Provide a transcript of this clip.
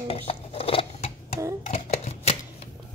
But.